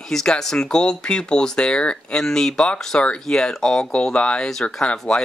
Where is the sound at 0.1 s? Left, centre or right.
Centre.